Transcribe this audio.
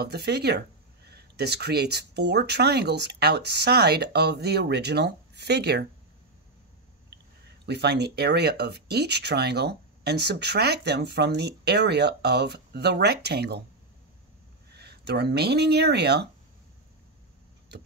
Of the figure. This creates four triangles outside of the original figure. We find the area of each triangle and subtract them from the area of the rectangle. The remaining area, the